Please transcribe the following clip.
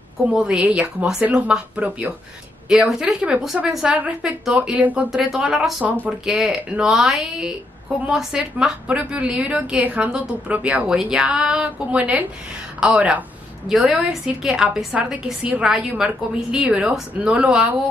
como de ellas, como hacerlos más propios. Y la cuestión es que me puse a pensar al respecto y le encontré toda la razón, porque no hay cómo hacer más propio un libro que dejando tu propia huella como en él. Ahora, yo debo decir que a pesar de que sí rayo y marco mis libros, no lo hago.